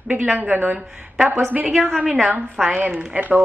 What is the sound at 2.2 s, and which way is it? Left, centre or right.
Speech, centre.